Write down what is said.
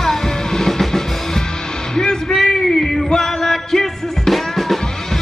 Excuse me while I kiss the sky.